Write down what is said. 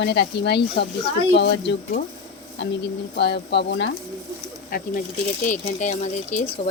মানে কাকিমাই সব বিস্কুট পাওয়ার যোগ্য, আমি কিন্তু পাবো না। কাকিমা জিতে গেছে। এখানটায় আমাদেরকে সবাই।